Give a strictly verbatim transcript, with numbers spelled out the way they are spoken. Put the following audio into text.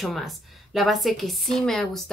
Más. La base que sí me ha gustado.